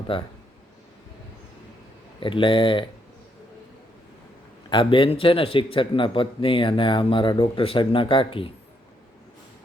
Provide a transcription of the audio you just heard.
હતા. એટલે આ બેન છે ને શિક્ષકના પત્ની અને અમારા ડૉક્ટર સાહેબના કાકી.